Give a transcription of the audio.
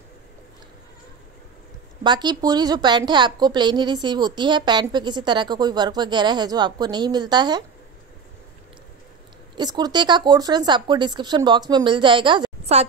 बाकी पूरी जो पैंट है आपको प्लेन ही रिसीव होती है। पैंट पे किसी तरह का कोई वर्क वगैरह है जो आपको नहीं मिलता है। इस कुर्ते का कोड फ्रेंड्स आपको डिस्क्रिप्शन बॉक्स में मिल जाएगा। साथ।